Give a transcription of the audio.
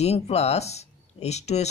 Zinc plus H2S।